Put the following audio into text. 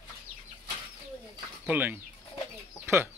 Pulling. Pulling. P.